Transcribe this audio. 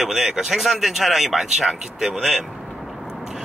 그러니까 생산된 차량이 많지 않기 때문에.